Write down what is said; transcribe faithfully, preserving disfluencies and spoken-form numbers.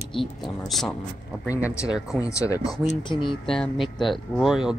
Eat them or something. Or bring them to their queen so their queen can eat them. Make the royal